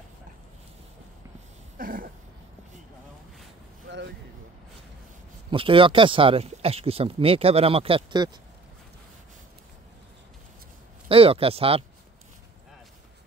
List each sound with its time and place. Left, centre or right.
1.8 s a sound: right
5.5 s speech: right
11.1 s speech: right